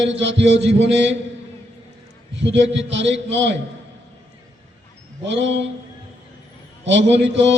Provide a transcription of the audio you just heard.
জাতীয় জীবনে শুধু একটি তারিখ নয়, বরং অগণিত।